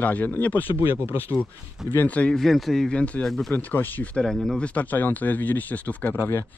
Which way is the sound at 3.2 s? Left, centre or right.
Centre.